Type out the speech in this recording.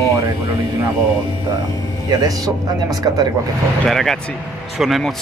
Quello lì di una volta. E adesso andiamo a scattare qualche foto. Cioè ragazzi, sono emozionato.